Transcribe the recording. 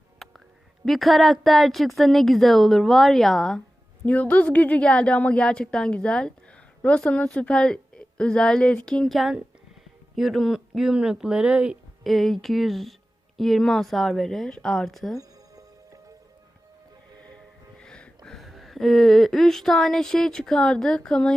Bir karakter çıksa ne güzel olur var ya. Yıldız gücü geldi ama gerçekten güzel. Rosa'nın süper özelliği etkinken yumrukları 220 hasar verir artı. 3 tane şey çıkardık ama.